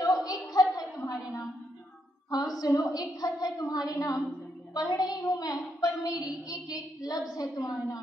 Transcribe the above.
एक खत है तुम्हारे नाम। हाँ सुनो, एक खत है तुम्हारे नाम, पढ़ रही हूँ मैं पर मेरी एक एक लफ्ज़ है तुम्हारे नाम।